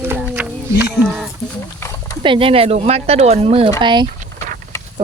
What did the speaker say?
เป็นจังไดลูกมักตะโดนมือไป